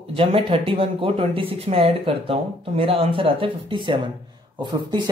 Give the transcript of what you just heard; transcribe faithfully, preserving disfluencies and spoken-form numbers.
जब मैं thirty one को ट्वेंटी सिक्स में ऐड करता हूँ तो मेरा आंसर आता है फिफ्टी सेवन, और फिफ्टी।